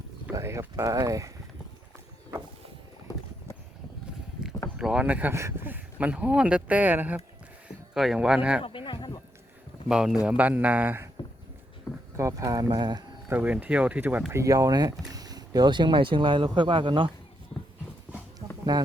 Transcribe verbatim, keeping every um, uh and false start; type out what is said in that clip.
ไปครับไป ร้อนนะครับ มันฮ้อนแต่ๆนะครับ ก็อย่างว่านะฮะ เขาไปนั่งข้างหลัง เบาเหนือบ้านนา ก็พามาตระเวนเที่ยวที่จังหวัดพะเยานะฮะ เดี๋ยวเชียงใหม่เชียงรายเราค่อยว่ากันเนาะ